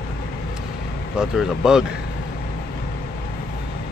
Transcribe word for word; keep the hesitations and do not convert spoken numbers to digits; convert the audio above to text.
Thought there was a bug.